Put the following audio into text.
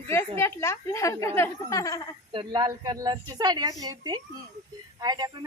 Dress भेटला लाल कलरचा. तर लाल कलरची साडी घातली होती. आयडिया.